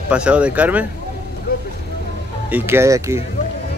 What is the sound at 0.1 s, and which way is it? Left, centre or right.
Speech, centre.